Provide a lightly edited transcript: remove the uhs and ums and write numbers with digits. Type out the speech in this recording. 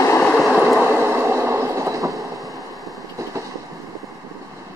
(no speech)